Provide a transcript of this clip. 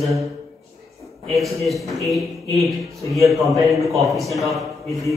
X raised to 8. So here comparing the coefficient of with the